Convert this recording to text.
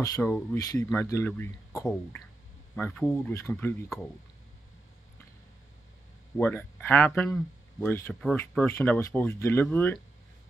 Also received my delivery cold. My food was completely cold. What happened was the first person that was supposed to deliver it